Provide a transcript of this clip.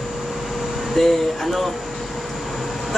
De, ano,